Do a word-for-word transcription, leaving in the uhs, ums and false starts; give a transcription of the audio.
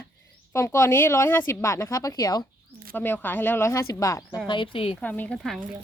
ฟอร์มกอนี้ร้อยห้าสิบบาทนะคะป้าเขียวป้าแมวขายให้แล้วร้อยห้าสิบบาทนะคะ FC ค่ะมีกระถางเดียว